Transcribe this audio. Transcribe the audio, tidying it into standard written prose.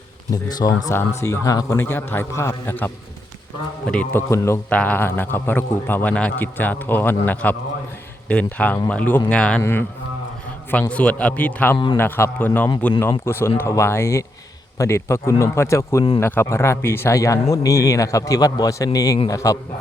1 2 3 4 5ขออนุญาตถ่ายภาพนะครับ พระเดชพระคุณหลวงตานะครับ พระครูภาวนากิจจาธรนะครับ เดินทางมาร่วมงาน ฟังสวดอภิธรรมนะครับ เพื่อน้อมบุญน้อมกุศลถวาย พระเดชพระคุณหลวงพ่อเจ้าคุณนะครับ พระราชปรีชาญาณมุนีนะครับ ที่วัดบ่อชะเนงนะครับ